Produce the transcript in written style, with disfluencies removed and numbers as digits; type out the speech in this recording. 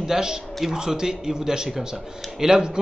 Dash et vous sautez et vous dashez comme ça. Et là vous